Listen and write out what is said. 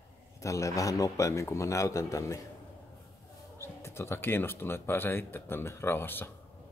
Tälleen vähän nopeammin kun mä näytän tän, niin sitten kiinnostuneet pääsee itse tänne rauhassa.